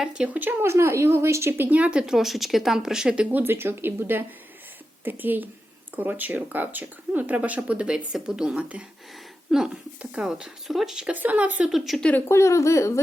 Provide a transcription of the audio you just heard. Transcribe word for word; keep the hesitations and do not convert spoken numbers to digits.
Хоча можна його вище підняти трошечки, там пришити гудзичок, і буде такий коротший рукавчик. Ну, треба ще подивитися, подумати. Ну, така от сорочечка. Все на все тут чотири кольори.